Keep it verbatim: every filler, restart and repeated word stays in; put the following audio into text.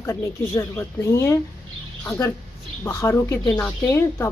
करने की ज़रूरत नहीं है। अगर बहारों के दिन आते हैं तब।